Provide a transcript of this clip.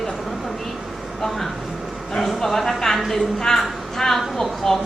กับคนนู้นคนนี้ก็หายแล้วหนูก็บอกว่าถ้าการดึงถ้าผู้ปกครอง